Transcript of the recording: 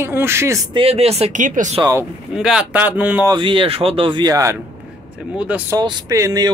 Um XT desse aqui, pessoal, engatado num 9 eixo rodoviário. Você muda só os pneus.